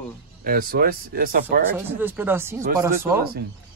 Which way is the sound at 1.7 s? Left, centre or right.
Centre.